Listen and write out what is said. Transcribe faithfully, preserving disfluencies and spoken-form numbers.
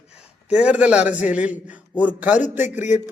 தேர்தல் அரசியலில் ஒரு கருத்தை கிரியேட்.